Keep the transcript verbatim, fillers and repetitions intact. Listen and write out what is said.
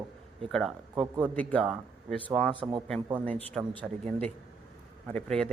ఇక్కడ కొద్దిగా విశ్వాసము పెంపొందించడం జరిగింది. మరి ప్రియ.